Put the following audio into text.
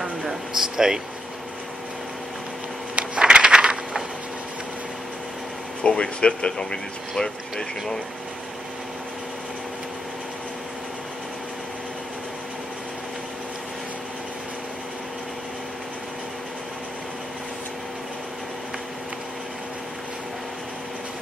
From the State. Before we accept that, don't we need some clarification on it?